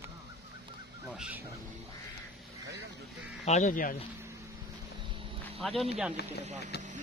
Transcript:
माशाअल्लाह। आ जाओ जी, आ जाओ, आ जाओ, नहीं जानती तेरे पास।